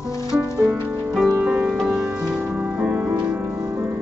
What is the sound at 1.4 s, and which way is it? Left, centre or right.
Music, centre.